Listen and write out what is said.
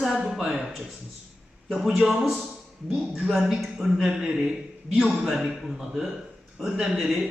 Her gün banyo yapacaksınız. Yapacağımız bu güvenlik önlemleri, biyogüvenlik bunun adı, önlemleri.